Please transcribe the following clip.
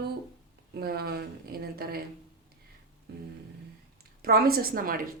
ಏನಂತಾರೆ, ಪ್ರಾಮಿಸಸ್ನ ಮಾಡಿರ್ತಾರೆ.